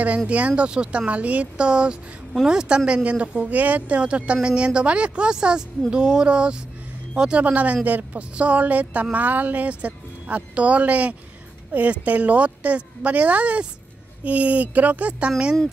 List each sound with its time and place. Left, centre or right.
0.3 s speech: right